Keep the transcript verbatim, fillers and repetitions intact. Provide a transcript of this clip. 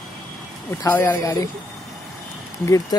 उठाओ यार गाड़ी, गिरते।